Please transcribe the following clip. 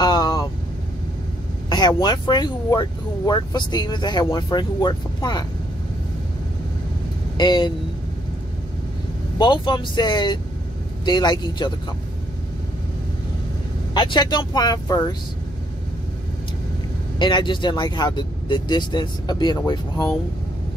I had one friend who worked for Stevens. I had one friend who worked for Prime. And both of them said they like each other company. I checked on Prime first, and I just didn't like how the distance of being away from home.